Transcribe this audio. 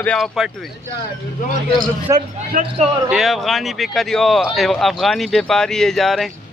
ब्याह पटवे। ये अफगानी बेकारी और अफगानी व्यापारी ये जा रहे हैं।